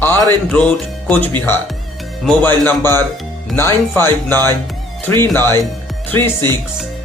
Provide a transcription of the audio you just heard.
RN Road, Cooch Behar. Mobile number 9593936।